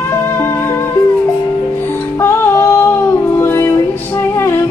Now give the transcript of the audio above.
Oh, I wish I had a